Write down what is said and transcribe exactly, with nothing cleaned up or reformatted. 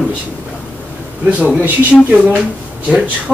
것입니다. 그래서 우리가 시신격은 제일 처음.